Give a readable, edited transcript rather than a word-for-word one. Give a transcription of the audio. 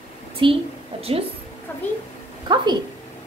Tea or juice? Coffee. Coffee.